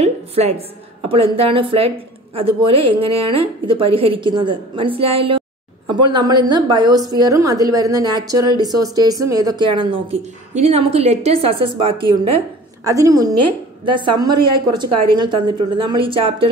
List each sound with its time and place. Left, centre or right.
0.0 s a woman's voice: right